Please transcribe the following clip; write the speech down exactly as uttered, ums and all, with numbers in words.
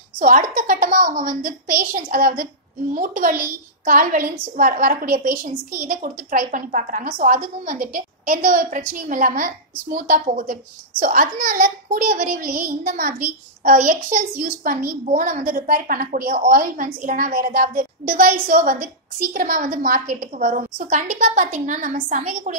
So அடுத்த கட்டமாக அவங்க வந்து பேஷண்ட்ஸ், அதாவது மூட்டு வலி, கால் வலின்னு வ வரக்கூடிய பேஷண்ட்ஸ்க்கு இதை கொடுத்து ட்ரை பண்ணி பார்க்குறாங்க. ஸோ அதுவும் வந்துட்டு எந்த ஒரு பிரச்சனையும் இல்லாமல் ஸ்மூத்தாக போகுது. ஸோ அதனால கூடிய விரைவிலேயே இந்த மாதிரி எக்ஷெல்ஸ் யூஸ் பண்ணி போனை வந்து ரிப்பேர் பண்ணக்கூடிய ஆயில்மெண்ட்ஸ் இல்லைனா வேறு ஏதாவது டிவைஸோ வந்து சீக்கிரமாக வந்து மார்க்கெட்டுக்கு வரும். ஸோ கண்டிப்பாக பார்த்தீங்கன்னா நம்ம சமைக்கக்கூடிய